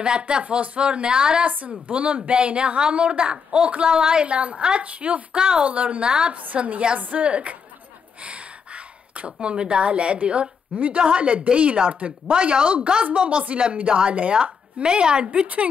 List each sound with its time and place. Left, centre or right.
0.3 s a woman's voice: right
6.0 s a woman's voice: right
6.3 s a woman's voice: right
15.4 s a woman's voice: right